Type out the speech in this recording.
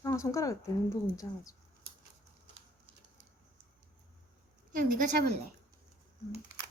형아 손가락 대는 부분 작아져. 그냥 내가 잡을래. 응.